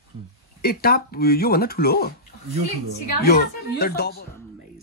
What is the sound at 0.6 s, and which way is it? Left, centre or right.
Speech, left.